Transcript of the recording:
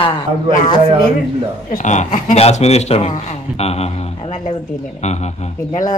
ജാസ്മിനെ ഇഷ്ടമാണ്. നല്ല കുട്ടീനാണ്. പിന്നെയുള്ള.